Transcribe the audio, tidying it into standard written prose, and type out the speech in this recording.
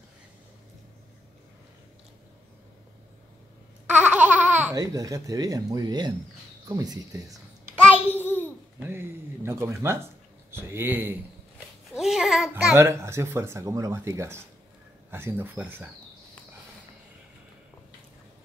Ahí lo dejaste bien, muy bien. ¿Cómo hiciste eso? ¿No comes más? Sí. A ver, hacé fuerza, ¿cómo lo masticás? Haciendo fuerza.